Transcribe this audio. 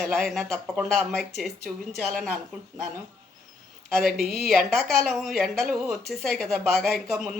ఎలా అయినా తప్పకుండా అమ్మాయికి చేసి చూపించాలని అనుకుంటున్నాను. అదండి, ఈ ఎండాకాలం ఎండలు వచ్చేసాయి కదా బాగా, ఇంకా.